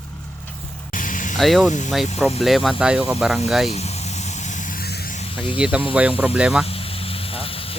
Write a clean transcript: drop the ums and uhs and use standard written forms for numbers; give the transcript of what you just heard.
Ayun, may problema tayo, kabarangay. Nakikita mo ba yung problema? Ha?